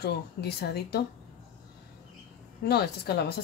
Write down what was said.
Guisadito. No, estas calabazas.